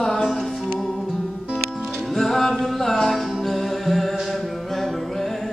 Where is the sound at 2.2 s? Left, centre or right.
Centre.